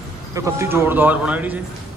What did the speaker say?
तो कत्ती जोरदार बनाई जी।